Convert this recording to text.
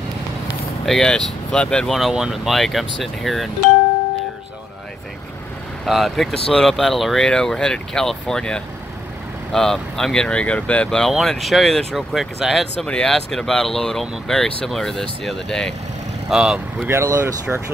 Hey guys, Flatbed 101 with Mike. I'm sitting here in Arizona, I think. I picked this load up out of Laredo. We're headed to California. I'm getting ready to go to bed, but I wanted to show you this real quick because I had somebody asking about a load almost very similar to this the other day. We've got a load of structural